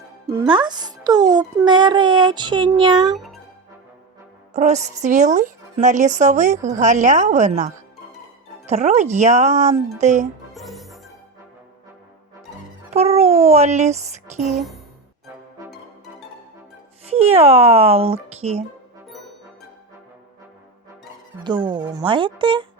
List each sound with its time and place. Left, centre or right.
0.3 s a child's voice: centre
3.2 s music: centre
4.5 s a woman's voice: right
10.5 s music: centre
12.9 s a child's voice: right
17.1 s a woman's voice: right
21.7 s a woman's voice: centre